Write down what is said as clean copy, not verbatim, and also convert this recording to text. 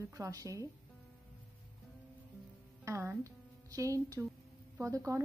Crochet and chain 2. For the corner.